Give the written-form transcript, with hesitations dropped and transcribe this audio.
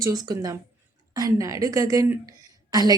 చూసుకుందాం అన్నాడు గగన్. అలాగే.